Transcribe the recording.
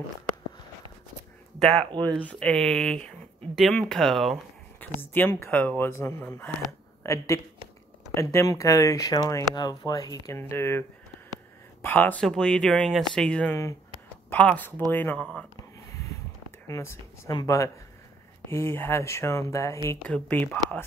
That was a Demko, because Demko was in the a Demko showing of what he can do, possibly during a season, possibly not during the season, but he has shown that he could be